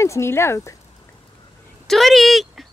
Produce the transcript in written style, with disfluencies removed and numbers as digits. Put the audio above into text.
Vindt hij niet leuk. Trudy!